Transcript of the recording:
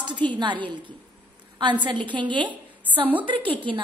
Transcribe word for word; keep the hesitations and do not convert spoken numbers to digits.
थी नारियल की। आंसर लिखेंगे, समुद्र के किनारे।